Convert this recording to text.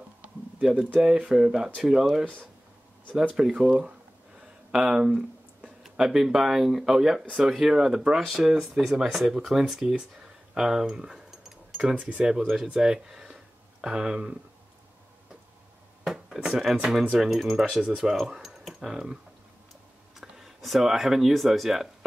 The other day for about $2, so that's pretty cool. I've been buying, oh yep, so here are the brushes. These are my Sable Kolinsky's, Kolinsky Sables I should say, and some Winsor and Newton brushes as well. So I haven't used those yet.